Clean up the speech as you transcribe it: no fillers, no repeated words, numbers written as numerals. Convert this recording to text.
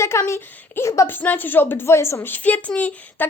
I chyba przyznacie, że obydwoje są świetni. Tak.